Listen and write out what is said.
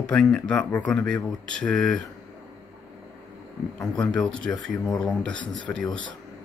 Hoping that we're going to be able to, I'm going to be able to do a few more long distance videos.